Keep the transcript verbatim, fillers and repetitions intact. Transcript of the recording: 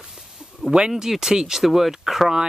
When do you teach the word cry?